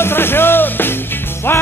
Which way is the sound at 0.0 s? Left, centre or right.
Left.